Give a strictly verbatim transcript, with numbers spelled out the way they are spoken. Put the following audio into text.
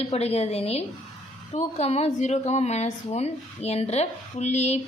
செயல்படுகிறது எனில் two comma zero comma minus one என்ற புள்ளியை.